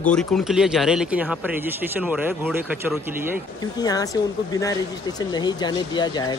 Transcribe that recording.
गौरीकुंड के लिए जा रहे हैं, लेकिन यहाँ पर रजिस्ट्रेशन हो रहा है घोड़े खच्चरों के लिए, क्योंकि यहाँ से उनको बिना रजिस्ट्रेशन नहीं जाने दिया जाएगा।